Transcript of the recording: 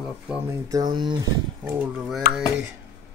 The plumbing done all the way.